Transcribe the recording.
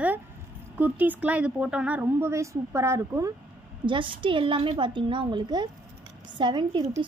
குர்த்திஸ்க்கெலாம் இது போட்டோம்னா ரொம்பவே சூப்பராக இருக்கும். ஜஸ்ட்டு எல்லாமே பார்த்தீங்கன்னா உங்களுக்கு 70 ருபீஸ்.